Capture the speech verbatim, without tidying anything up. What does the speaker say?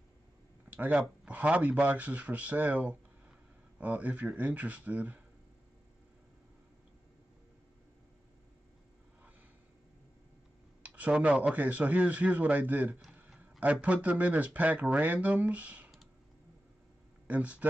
I got hobby boxes for sale, uh, if you're interested. So no, okay, so here's, here's what I did. I put them in as pack randoms instead.